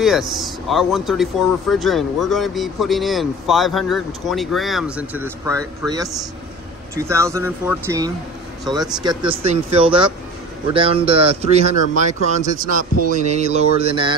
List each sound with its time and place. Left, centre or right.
0.0 s speech: centre
9.3 s speech: right